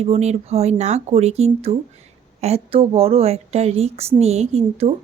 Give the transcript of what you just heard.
জীবনের ভয় না করে কিন্তু এত বড় একটা রিস্ক নিয়ে কিন্তু।